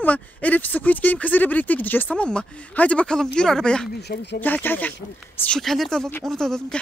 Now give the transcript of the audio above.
Mı? Elif, Squid Game kızıyla birlikte gideceğiz, tamam mı? Hadi bakalım, yürü arabaya. Bin, bin, çabuk çabuk. Gel gel gel. Şekerleri de alalım, onu da alalım, gel.